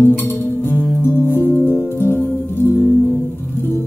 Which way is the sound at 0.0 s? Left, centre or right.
Left.